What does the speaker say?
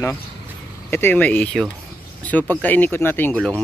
No? Ito yung may issue. So pagka inikot natin yung gulong,